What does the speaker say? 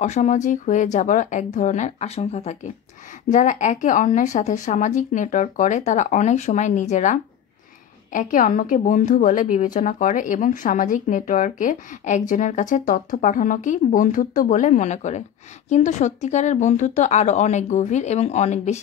অসামাজিক হয়ে যাবার এক ধরনের আশঙ্কা থাকে। যারা একে অন্যের সাথে সামাজিক নেটওয়ার্ক করে তারা অনেক সময় নিজেরা একে অন্যকে বন্ধু বলে বিবেচনা করে এবং সামাজিক নেটওয়ার্কে একজনের কাছে তথ্য পাঠানোকেই বন্ধুত্ব বলে মনে করে। কিন্তু সত্যিকারের বন্ধুত্ব আরও অনেক গভীর এবং অনেক বেশি।